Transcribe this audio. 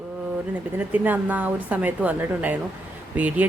ഒരു നബിദിനത്തിന്റെ അന്ന് ആ ഒരു സമയത്ത് വന്നിട്ടുണ്ടായിരുന്നു. വീഡിയോ.